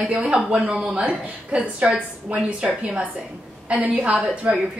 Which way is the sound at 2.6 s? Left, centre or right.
Centre.